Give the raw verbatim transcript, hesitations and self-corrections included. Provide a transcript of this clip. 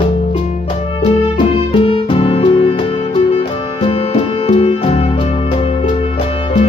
(no speech)